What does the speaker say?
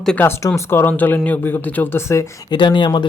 Customs কর অঞ্চলের নিয়োগ বিজ্ঞপ্তি চলতেছে, এটা নিয়ে আমাদের।